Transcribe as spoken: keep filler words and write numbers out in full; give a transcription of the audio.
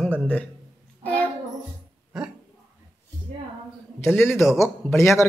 गंदे हैं? जल्दी जल्दी धो, बढ़िया कर।